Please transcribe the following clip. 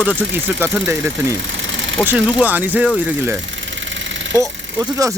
저기 있을 것 같은데 이랬더니 혹시 누구 아니세요? 이러길래 어떻게 아세요?